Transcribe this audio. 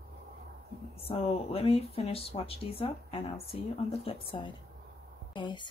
So let me finish swatch these up and I'll see you on the flip side. Okay, so